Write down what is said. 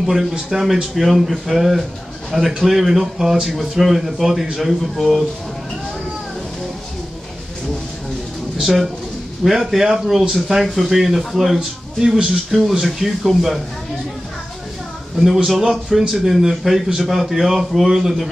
But it was damaged beyond repair, and a clearing up party were throwing the bodies overboard. He said, "We had the Admiral to thank for being afloat. He was as cool as a cucumber. And there was a lot printed in the papers about the Ark Royal and the